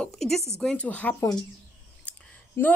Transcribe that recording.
This is going to happen. No.